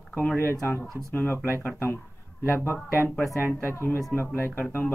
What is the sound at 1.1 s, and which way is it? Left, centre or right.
Speech, left.